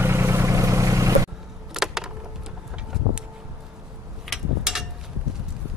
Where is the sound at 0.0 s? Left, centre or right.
Right.